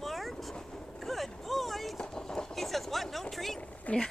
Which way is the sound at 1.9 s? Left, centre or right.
Centre.